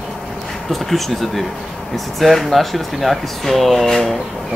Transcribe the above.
To sta ključni zadevi. In sicer naši rastlinjaki so